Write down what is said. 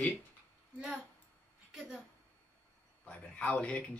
لا هكذا. طيب نحاول هيك.